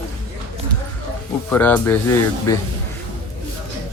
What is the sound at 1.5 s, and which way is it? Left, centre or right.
Speech, centre.